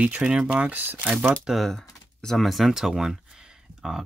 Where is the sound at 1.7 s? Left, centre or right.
Centre.